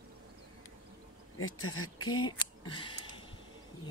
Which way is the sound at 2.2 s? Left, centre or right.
Centre.